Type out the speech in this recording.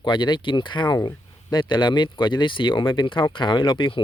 กว่าจะได้กินข้าวได้แต่ละเม็ดกว่าจะได้สีออกมาเป็นข้าวขาวให้เราไปหุง